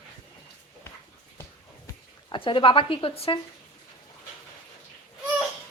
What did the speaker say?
আচ্ছা রে বাবা কি করছে?